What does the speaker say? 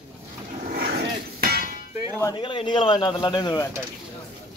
نکل ڳئی، نکل ونڄ، نہ تاں لݙے نو۔